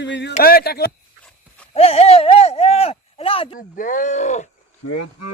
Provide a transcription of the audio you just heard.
એ ટકલા. એ એ એ એ અલા.